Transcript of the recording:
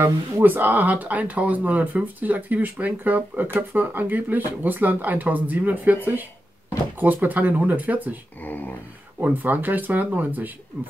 USA hat 1950 aktive Sprengköpfe angeblich, Russland 1740, Großbritannien 140 und Frankreich 290.